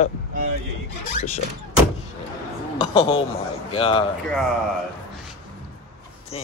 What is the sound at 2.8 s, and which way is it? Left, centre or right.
A man's voice, centre.